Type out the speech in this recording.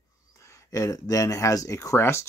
It then has a crest.